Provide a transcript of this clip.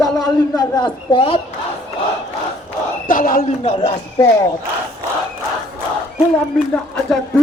দালালি না রাজপথ, দালালি না রাজপথ, গোলামি না আজাদি।